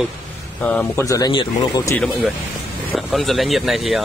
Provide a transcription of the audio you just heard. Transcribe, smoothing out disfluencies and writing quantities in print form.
Một con rờ le nhiệt và một con cầu chì đó mọi người. Con rờ le nhiệt này thì.